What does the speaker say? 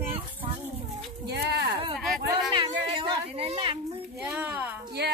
Yeah.